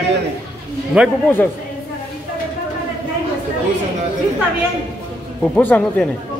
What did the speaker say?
¿No hay pupusas? Sí, está bien. ¿Pupusas no tiene?